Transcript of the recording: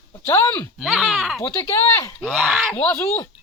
ચમ પોતે કે? મોસુ.